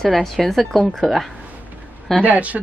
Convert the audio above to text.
出来全是空壳啊！你在吃。